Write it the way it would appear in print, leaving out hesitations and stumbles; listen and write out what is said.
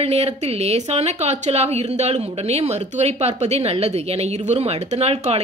நேரத்தில் லேசான காய்ச்சலாக இருந்தாலும் உடனே மருத்துவரை பார்ப்பதே நல்லது என இருவரும் அடுத்த நாள் காலை.